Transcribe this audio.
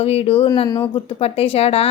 వీడు నన్ను గుర్తుపట్టేశాడా?